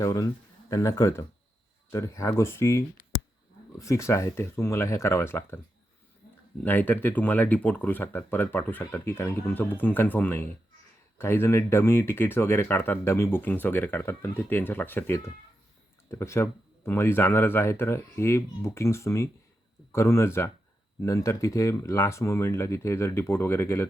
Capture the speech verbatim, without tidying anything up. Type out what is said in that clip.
त्यावरून त्यांना कळतं. तर ह्या गोष्टी फिक्स आहेत, ते तुम्हाला ह्या कराव्याच लागतात, नाहीतर ते तुम्हाला डिपोर्ट करू शकतात, परत पाठवू शकतात की कारण की तुमचं बुकिंग कन्फर्म नाही आहे. काही जण डमी तिकीट्स वगैरे काढतात, डमी बुकिंग्स वगैरे काढतात, पण ते त्यांच्या लक्षात येतं. त्यापेक्षा तुम्हाला जाणारच आहे तर हे बुकिंग्स तुम्ही करूनच जा. नंतर तिथे लास्ट मोमेंटला तिथे जर डिपोर्ट वगैरे केलं.